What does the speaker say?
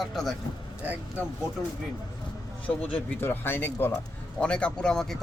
কালারটা দেখেন, একদম বটল গ্রিন, সবুজের ভিতরে হাইনেক গলা। অনেক আপুরা আমাকে